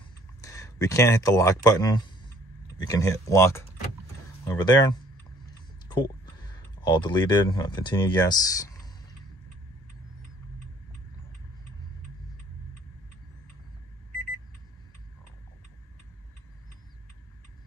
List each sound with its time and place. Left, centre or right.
0.4 s speech: centre